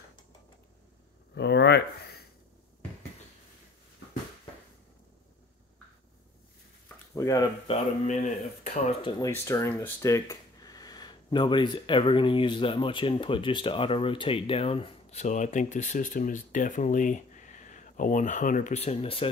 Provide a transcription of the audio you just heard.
All right. We got about a minute of constantly stirring the stick. Nobody's ever going to use that much input just to auto-rotate down. So I think this system is definitely a 100% necessity.